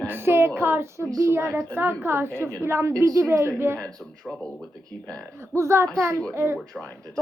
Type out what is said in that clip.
Şeye karşı, bir yaratığa karşı filan Bidi Baby. Bu zaten.